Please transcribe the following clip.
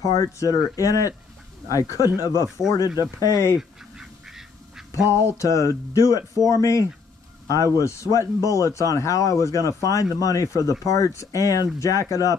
Parts that are in it. I couldn't have afforded to pay Paul to do it for me. I was sweating bullets on how I was going to find the money for the parts and jack it up.